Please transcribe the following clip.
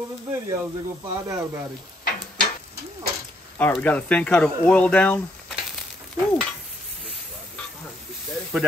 His videos, they're going to find out about it. All right, we got a thin coat of oil down. Woo. Put